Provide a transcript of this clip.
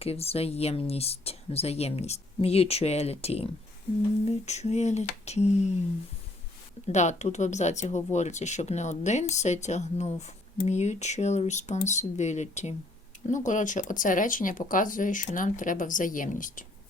Взаємність. Взаємність. Mutuality. Mutuality. Да, тут в абзаці говориться, щоб не один все тягнув. Mutual responsibility. Ну, коротше, оце речення показує, що нам треба взаємність.